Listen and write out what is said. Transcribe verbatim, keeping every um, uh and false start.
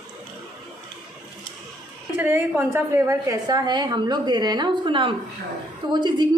चलेगा कौन सा फ्लेवर कैसा है, हम लोग दे रहे हैं ना उसको नाम, तो वो चीज़ दिख।